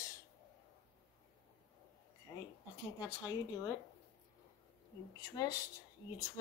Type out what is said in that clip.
Okay, I think that's how you do it. You twist, you twist.